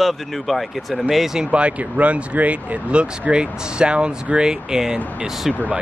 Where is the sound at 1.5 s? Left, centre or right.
Right; by 4.9 s centre.